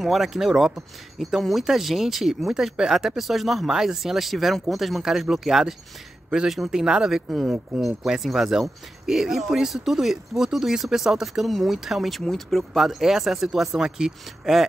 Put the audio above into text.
Mora aqui na Europa. Então muita gente, até pessoas normais, assim, elas tiveram contas bancárias bloqueadas, pessoas que não tem nada a ver com essa invasão. E por tudo isso, o pessoal tá ficando muito, realmente muito preocupado. Essa é a situação aqui.